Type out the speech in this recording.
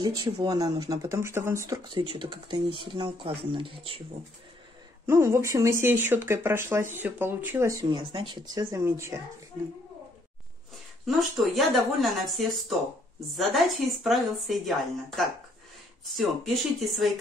Для чего она нужна? Потому что в инструкции что-то как-то не сильно указано для чего. Ну, в общем, если я щеткой прошлась, все получилось у меня, значит, все замечательно. Ну что, я довольна на все 100. С задачей справился идеально. Так, все, пишите свои